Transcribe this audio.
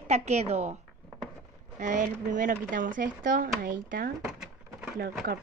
Esta quedó. A ver, primero quitamos esto. Ahí está. Lo